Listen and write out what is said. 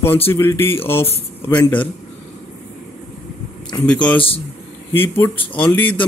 Responsibility of vendor, because he puts only the